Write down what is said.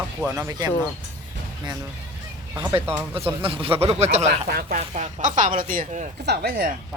รอบครัวเนาะไม่แก้มเนาะ แม่นเอาเข้าไปต่อผสมผสมบรรลุกันจังเลย ฝากฝากฝาก เอาฝากมาและตี เออ ก็ฝากไว้แท้